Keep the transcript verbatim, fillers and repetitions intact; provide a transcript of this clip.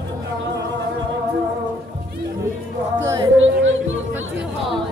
Good, but too hot.